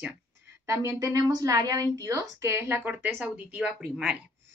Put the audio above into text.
También tenemos la área 22, que es la corteza auditiva primaria.